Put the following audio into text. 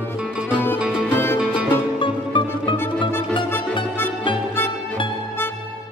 (no speech)